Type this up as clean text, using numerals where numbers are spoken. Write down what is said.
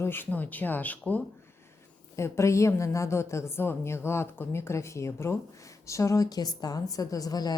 Зручну чашку, приємний на дотик зовні гладку мікрофібру, широкий стан, це дозволяє.